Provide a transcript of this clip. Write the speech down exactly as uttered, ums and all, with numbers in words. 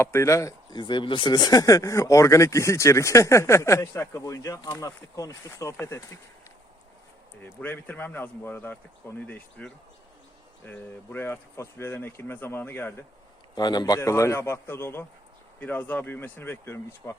Hattıyla izleyebilirsiniz. Organik içerik. kırk beş dakika boyunca anlattık, konuştuk, sohbet ettik. Ee, burayı bitirmem lazım bu arada artık. Konuyu değiştiriyorum. Ee, buraya artık fasulyelerin ekilme zamanı geldi. Aynen baklaların. Üzeri hala bakla dolu. Biraz daha büyümesini bekliyorum iç.